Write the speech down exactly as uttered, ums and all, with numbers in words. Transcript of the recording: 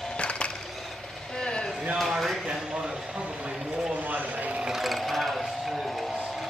You know, I reckon what it probably more might have been with the cars too was.